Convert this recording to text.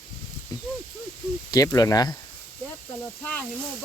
เก็บแล้วนะ เก็บกะรถผ้าให้หมู่